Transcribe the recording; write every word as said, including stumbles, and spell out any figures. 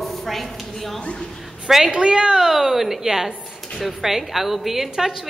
Frank Leon. Frank Leone, yes. So Frank, I will be in touch with